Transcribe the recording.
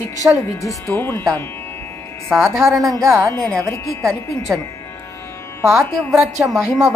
శిక్షలు విధిస్తూ ఉంటాను. సాధారణంగా నేనెవరికీ కనిపించను. పాతివ్రత్య మహిమ.